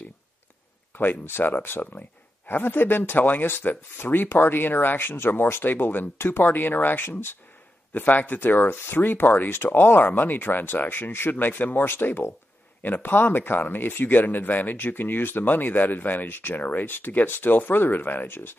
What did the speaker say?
Clayton sat up suddenly. Haven't they been telling us that three-party interactions are more stable than two-party interactions? The fact that there are three parties to all our money transactions should make them more stable. In a POM economy, if you get an advantage, you can use the money that advantage generates to get still further advantages.